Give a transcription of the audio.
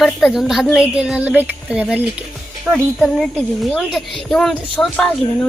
ಬರ್ತದೆ, ಒಂದು 15 ದಿನ ಎಲ್ಲ ಬೇಕಾಗ್ತದೆ ಬರಲಿಕ್ಕೆ. ನೋಡಿ, ಈ ಥರ ನೆಟ್ಟಿದ್ದೀವಿ. ಒಂದು ಸ್ವಲ್ಪ ಆಗಿದೆ ನೋಡಿ.